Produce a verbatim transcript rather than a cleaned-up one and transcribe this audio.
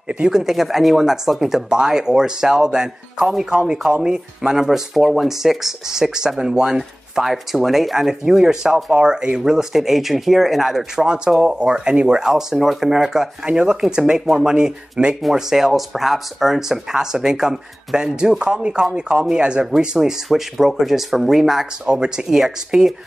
If you can think of anyone that's looking to buy or sell, then call me, call me, call me. My number is four one six, six seven one, five two one eight. And if you yourself are a real estate agent here in either Toronto or anywhere else in North America, and you're looking to make more money, make more sales, perhaps earn some passive income, then do call me, call me, call me, as I've recently switched brokerages from REMAX over to E X P.